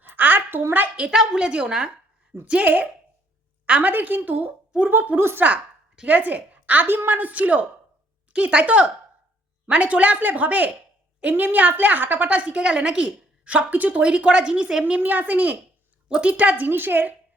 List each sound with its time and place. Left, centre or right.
0.0 s a sound: right
1.1 s a woman's voice: centre
2.4 s a woman's voice: right
6.1 s a woman's voice: right
6.8 s a woman's voice: right; by 15.0 s centre
15.0 s speech: right
16.0 s a woman's voice: right
16.6 s a child's voice: right